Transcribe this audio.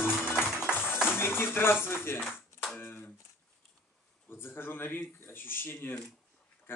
Земляки, здравствуйте! Вот захожу на ринг, ощущение, как